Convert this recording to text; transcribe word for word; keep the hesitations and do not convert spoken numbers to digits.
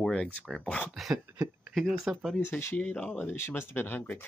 Four eggs scrambled. You know, what's so funny is that she ate all of it. She must have been hungry.